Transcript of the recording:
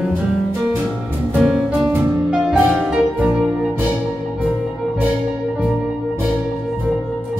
(no speech)